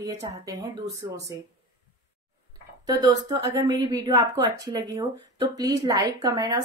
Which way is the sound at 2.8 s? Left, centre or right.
Centre.